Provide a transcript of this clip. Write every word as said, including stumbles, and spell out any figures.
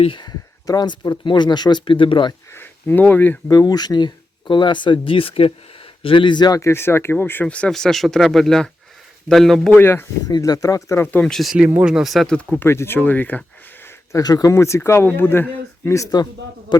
Транспорт, можна щось підібрати. Нові беушні колеса, диски, железяки всякі. В общем, все-все, що треба для дальнобоя і для трактора в тому числі, можна все тут купити у чоловіка. Так що, кому цікаво буде, місто.